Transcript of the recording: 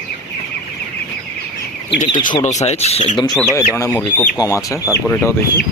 এটা একটু ছোট সাইজ, একদম ছোট, এ ধরনের মুরগি খুব কম আছে। তারপর এটাও দেখি।